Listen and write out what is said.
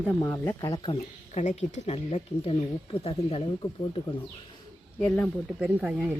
இந்த மாவில் கலக்கணும். கலக்கிட்டு நல்லா கிண்டணும். உப்பு தகுந்த அளவுக்கு போட்டுக்கணும். எல்லாம் போட்டு பெருங்காயம்.